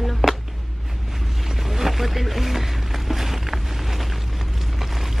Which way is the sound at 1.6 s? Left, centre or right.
Centre.